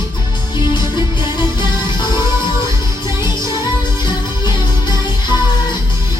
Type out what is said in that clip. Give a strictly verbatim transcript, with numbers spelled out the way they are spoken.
อยู่ๆก็เกิดอาการโอ้ใจฉันทำอย่างไรฮะ